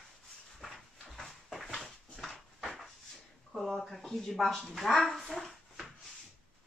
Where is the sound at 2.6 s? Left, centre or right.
Centre.